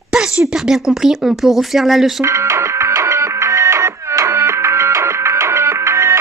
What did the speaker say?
Pas super bien compris, on peut refaire la leçon.